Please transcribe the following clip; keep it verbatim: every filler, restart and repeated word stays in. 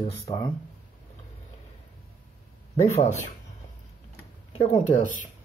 Tá? Bem fácil. O que acontece?